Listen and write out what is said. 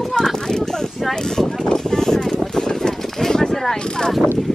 Nga, ano ba sirain ko? Hindi masirain ko.